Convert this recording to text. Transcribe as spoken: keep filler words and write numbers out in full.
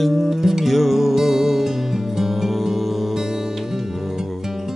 Yo.